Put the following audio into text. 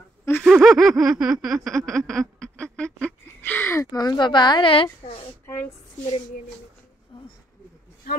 Mummy papa आ रहे हैं। Thanks मेरे लिए लेने के लिए।